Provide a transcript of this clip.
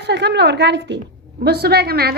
كاملة وارجع لك تاني. بصوا بقى يا جماعة.